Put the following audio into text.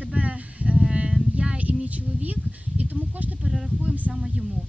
Себе я і мій чоловік, і тому кошти перерахуємо саме йому.